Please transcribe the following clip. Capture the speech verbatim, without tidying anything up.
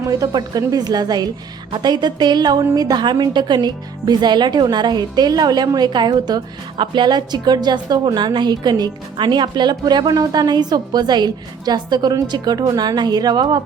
तो पटकन भिजला जाईल. आता इथं तेल लावून मी दहा मिनटं कणिक भिजायला ठेवणार आहे. तेल लावल्यामुळे काय होतं, आपल्याला चिकट जास्त होणार नाही कणिक आणि आपल्याला पुऱ्या बनवतानाही सोपं जाईल, जास्त करून चिकट होणार नाही. रवा.